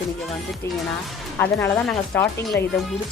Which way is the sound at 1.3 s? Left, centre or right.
Centre.